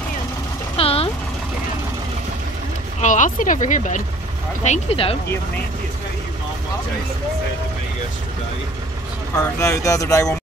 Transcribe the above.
Huh? Oh, I'll sit over here, bud. Thank you, though. Give Nancy tell you, Mom, what Jason said to me yesterday. Or no, the other day when.